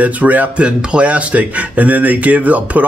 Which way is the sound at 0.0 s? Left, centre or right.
Right.